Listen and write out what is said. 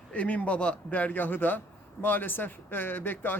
Emin Baba dergahı da maalesef Bektaş.